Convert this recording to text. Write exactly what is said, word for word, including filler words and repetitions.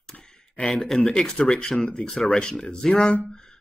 And in the x direction, the acceleration is zero.